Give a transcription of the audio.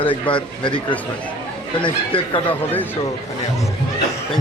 একবার merry Christmas. এখানে cake কাটা হবে, সো ওখানে আসছে।